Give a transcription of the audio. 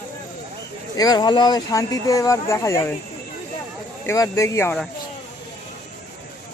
এবার ভালোভাবে শান্তিতে এবার দেখা যাবে। এবার দেখি আমরা।